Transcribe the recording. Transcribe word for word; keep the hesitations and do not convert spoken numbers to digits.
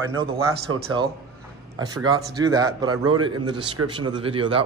I know the last hotel, I forgot to do that, but I wrote it in the description of the video. That